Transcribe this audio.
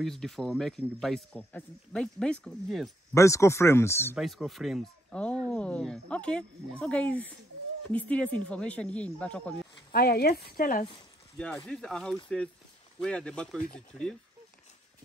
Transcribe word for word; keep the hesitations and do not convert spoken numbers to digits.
Used for making bicycle. As bi- bicycle. Yes. Bicycle frames. Bicycle frames. Oh, Yeah. okay. So guys, mysterious information here in Batwa community. Aya, yes, tell us. Yeah, these are houses where the Batwa used to live.